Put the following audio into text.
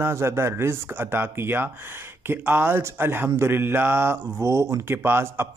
ज़्यादा रिज़्क अता किया कि आज अल्हम्दुलिल्लाह वो उनके पास।